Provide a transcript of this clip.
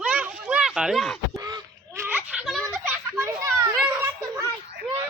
আরে।